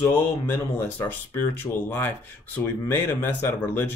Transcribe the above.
So minimalist, our spiritual life. So we've made a mess out of religion.